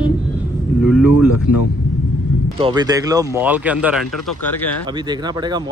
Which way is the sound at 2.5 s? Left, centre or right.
Centre.